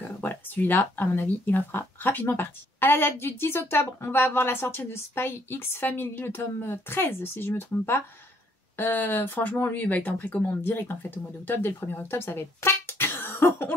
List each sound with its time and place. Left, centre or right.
0.2 s speech: left
10.6 s speech: left
12.5 s music: left